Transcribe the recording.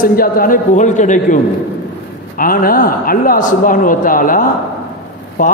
செஞ்சா தானே புகழ் கிடைக்கும். ஆனால் அல்லாஹ் சுப்ஹானஹு வ தஆலா.